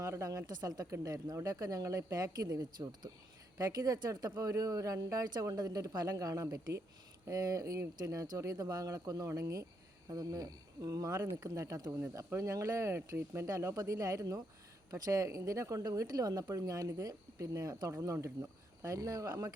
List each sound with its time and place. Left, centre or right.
0.0 s speech: right